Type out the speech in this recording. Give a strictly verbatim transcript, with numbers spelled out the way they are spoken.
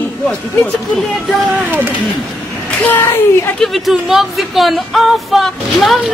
Nichukulie dad. Kai, aki vitu mob ziko on offer. Mom.